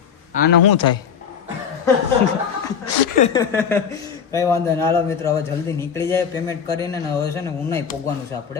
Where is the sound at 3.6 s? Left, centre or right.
Centre.